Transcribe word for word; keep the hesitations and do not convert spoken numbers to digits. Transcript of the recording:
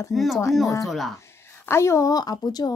No no 做啦。哎呦，阿不就。